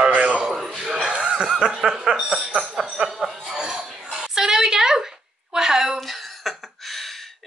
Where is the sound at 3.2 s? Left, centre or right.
Centre.